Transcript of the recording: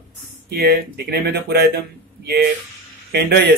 ये दिखने में तो पूरा एकदम ये पेन ड्राइव।